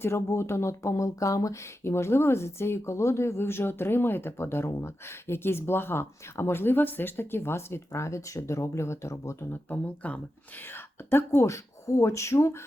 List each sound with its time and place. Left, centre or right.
0.0 s speech: left
9.5 s speech: left
11.1 s speech: left